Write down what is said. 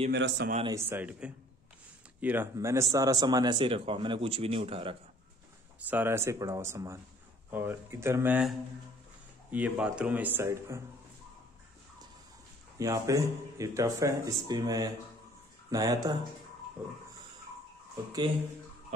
ये मेरा सामान है इस साइड पे, ये रहा। मैंने सारा सामान ऐसे ही रखा हुआ, मैंने कुछ भी नहीं उठा रखा, सारा ऐसे पड़ा हुआ सामान। और इधर मैं ये बाथरूम है इस साइड पे, यहाँ पे ये टफ है, इस पे मैं नहाया था। ओके।